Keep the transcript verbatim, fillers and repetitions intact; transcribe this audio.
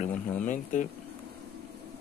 Nuevamente.